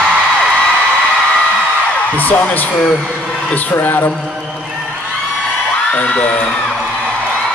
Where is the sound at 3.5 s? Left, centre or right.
Left.